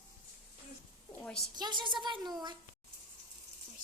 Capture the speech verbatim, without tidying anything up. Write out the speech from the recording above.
Ось. Я вже завернула.